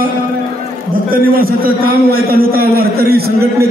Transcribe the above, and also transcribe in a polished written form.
भक्त निवासाचं काम वाई तालुका वारकरी संघटने.